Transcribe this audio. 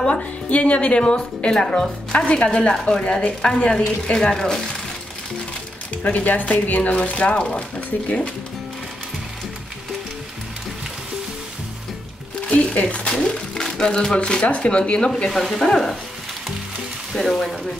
Agua y añadiremos el arroz. Ha llegado la hora de añadir el arroz, porque ya está hirviendo nuestra agua, así que... Y este, las dos bolsitas que no entiendo por qué están separadas, pero bueno, no.